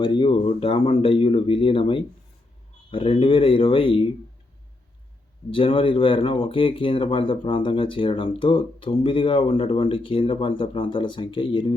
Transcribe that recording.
మరియు డామన్ డయ్యూలు విలీనమై 2020 జనవరి 26న ఒకే కేంద్రపాలిత ప్రాంతంగా చేరడంతో 9గా ఉన్నటువంటి కేంద్రపాలిత ప్రాంతాల సంఖ్య 8.